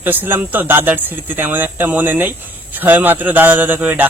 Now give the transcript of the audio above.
ছিলাম তো দাদার স্মৃতি তেমন একটা মনে নেই, সবে মাত্র দাদা দাদা করে ডাক।